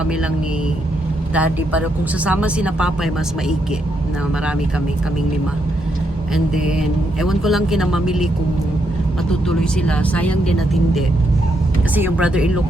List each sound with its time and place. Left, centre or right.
1.3 s speech: centre
6.3 s speech: centre
9.6 s speech: centre
11.9 s speech: centre